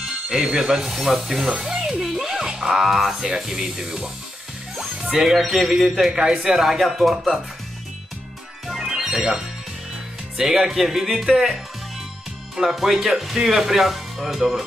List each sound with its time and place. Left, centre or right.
0.0 s a man's voice: centre
2.0 s music: centre
2.4 s a man's voice: centre
8.6 s music: centre
10.3 s a man's voice: centre
12.5 s a man's voice: centre